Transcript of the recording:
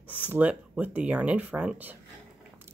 Slip with the yarn in front.